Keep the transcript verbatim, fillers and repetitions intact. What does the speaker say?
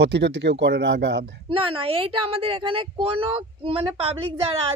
ক্ষতি টতি কেউ করে না আঘাত? না না, এইটা আমাদের এখানে কোনো মানে পাবলিক যারা।